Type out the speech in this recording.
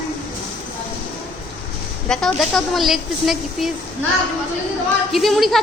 দেখাও দেখাও তোমার লেগ পিস না কি পিস? কি দিয়ে মুড়ি।